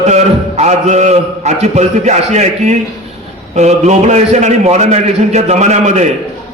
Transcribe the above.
तर आजची परिस्थिती अशी आहे की ग्लोबलायझेशन आणि मॉडर्नायझेशनच्या जमान्यामध्ये.